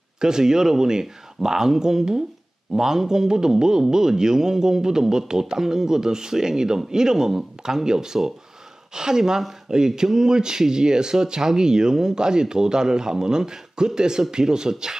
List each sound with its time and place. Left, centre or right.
0.2 s speech: centre